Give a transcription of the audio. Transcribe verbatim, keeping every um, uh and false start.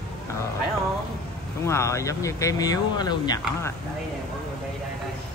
Ờ. Phải không? Đúng rồi, giống như cái miếu lưu nhỏ rồi. Đây nè mọi người, đây đây đây.